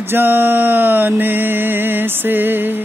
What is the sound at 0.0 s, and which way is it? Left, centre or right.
Mantra, right.